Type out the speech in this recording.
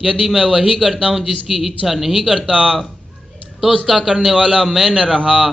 यदि मैं वही करता हूँ जिसकी इच्छा नहीं करता तो उसका करने वाला मैं न रहा।